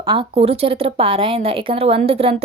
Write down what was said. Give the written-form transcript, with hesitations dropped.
ಆ ಗುರುಚರಿತ್ರೆ ಪಾರಾಯಣ, ಯಾಕಂದ್ರೆ ಒಂದು ಗ್ರಂಥ.